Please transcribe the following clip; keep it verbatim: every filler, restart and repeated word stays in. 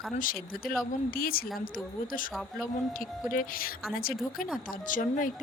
কারণ সেদ্ধতে লবণ দিয়েছিলাম, তবুও তো সব লবণ ঠিক করে আনাজে ঢোকে না, তার জন্য একটু।